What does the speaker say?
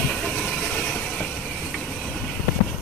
(no speech)